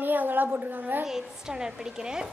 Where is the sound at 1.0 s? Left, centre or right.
Centre.